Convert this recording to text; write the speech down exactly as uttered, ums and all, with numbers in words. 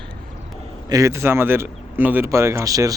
এই হইতেছে আমাদের নদীর পাড়ে ঘাসের।